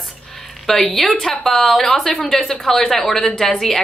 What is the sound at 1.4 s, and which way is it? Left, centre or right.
A woman's voice, centre.